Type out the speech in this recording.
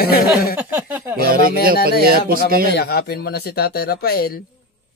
Yari Baka mamaya ka, pag nanay, ha? Baka mamaya niyapos ka yan. yakapin mo na si Tatay Rafael.